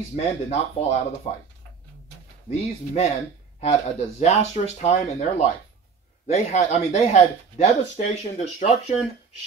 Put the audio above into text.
Men did not fall out of the fight. These men had a disastrous time in their life. They had devastation, destruction,